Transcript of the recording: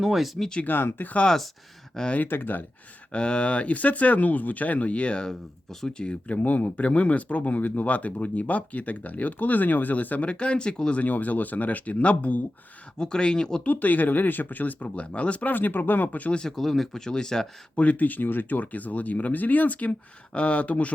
Іллінойс, Мічиган, Техас і так далі. І все це, ну, звичайно, є, по суті, прямими спробами відмивати брудні бабки і так далі. І от коли за нього взялися американці, коли за нього взялося нарешті НАБУ в Україні, отут то Ігоря Валерійовича почались проблеми. Але справжні проблеми почалися, коли в них почалися політичні вже тьорки з Володимиром Зеленським, тому що